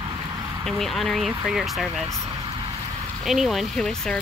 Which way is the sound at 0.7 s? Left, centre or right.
Centre.